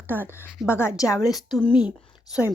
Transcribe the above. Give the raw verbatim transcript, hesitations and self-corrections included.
बघा, ज्यावेळेस तुम्ही स्वयं.